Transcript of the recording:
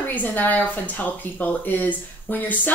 Reason that I often tell people is when you're